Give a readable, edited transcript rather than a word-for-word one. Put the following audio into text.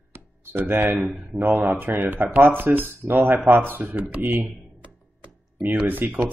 So then null and alternative hypothesis. Null hypothesis would be mu is equal